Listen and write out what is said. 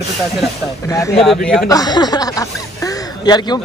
पैसे रखता है। मैं यार क्यों?